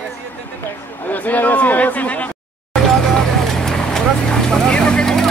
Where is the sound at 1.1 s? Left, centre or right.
Left.